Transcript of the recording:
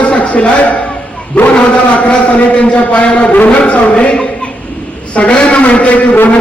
साक्षीला आहे. 2011 साली त्यांच्या पायाला गोनर चावले. सगळ्यांना माहिती आहे की गोनर.